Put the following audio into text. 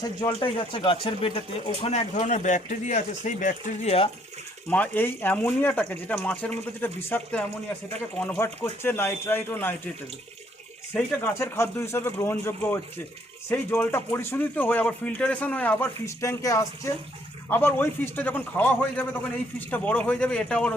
জলটাই যাচ্ছে গাছের বেডেতে। ওখানে এক ধরনের ব্যাকটেরিয়া আছে, সেই ব্যাকটেরিয়া এই অ্যামোনিয়াটাকে, যেটা মাছের মধ্যে যেটা বিষাক্ত অ্যামোনিয়া, সেটাকে কনভার্ট করছে নাইট্রাইট ও নাইট্রেটের। সেইটা গাছের খাদ্য হিসাবে গ্রহণযোগ্য হচ্ছে। সেই জলটা পরিশোধিত হয়ে আবার ফিল্টারেশন হয়ে আবার ফিশ ট্যাঙ্কে আসছে। আবার ওই ফিশটা যখন খাওয়া হয়ে যাবে তখন এই ফিশটা বড় হয়ে যাবে, এটা আবার।